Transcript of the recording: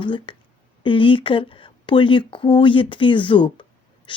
Лікар полікує твій зуб.